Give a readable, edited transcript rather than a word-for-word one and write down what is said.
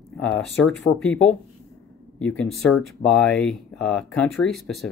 Search for people. You can search by country, specific.